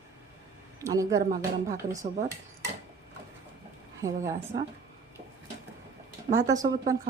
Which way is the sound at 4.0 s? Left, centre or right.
Centre.